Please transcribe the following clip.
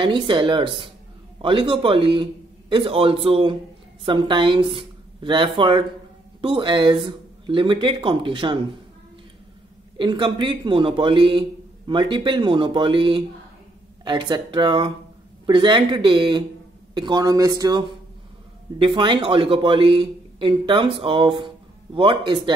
Many sellers. Oligopoly is also sometimes referred to as limited competition, incomplete monopoly, multiple monopoly, etc. Present day economists define oligopoly in terms of what is